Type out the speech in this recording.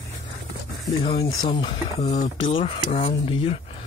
Behind some pillar around here.